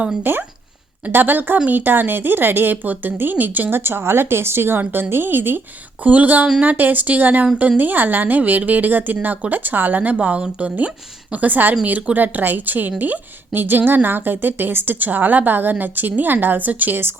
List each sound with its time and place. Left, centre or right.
0.2 s a woman's voice: right
6.0 s a woman's voice: right
10.2 s a woman's voice: right